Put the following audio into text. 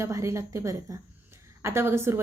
भारी लागते बरं का. आता बघा, सुरुवात.